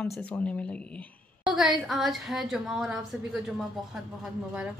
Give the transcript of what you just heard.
से सोने में लगी है। तो गाइस आज है जुम्मा और आप सभी को जुम्मा बहुत बहुत मुबारक।